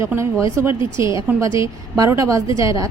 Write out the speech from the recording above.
যখন আমি voice over দিচ্ছি এখন বাজে 12টা বাজতে যায় রাত।